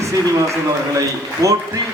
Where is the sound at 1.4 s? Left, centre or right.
Right.